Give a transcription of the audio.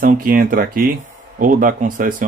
Que entra aqui, ou da concessionária.